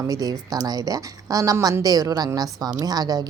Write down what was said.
ದೇವಸ್ಥಾನ ಇದೆ. ನಮ್ಮ ಮನೆದೇವರು ರಂಗನಾಥ ಸ್ವಾಮಿ. ಹಾಗಾಗಿ.